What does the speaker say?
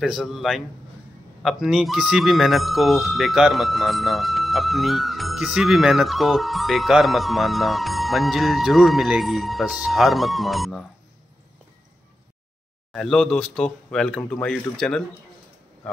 Special line, अपनी किसी भी मेहनत को बेकार मत मानना, अपनी किसी भी मेहनत को बेकार मत मानना, मंजिल ज़रूर मिलेगी, बस हार मत मानना। हेलो दोस्तों, welcome to my YouTube channel.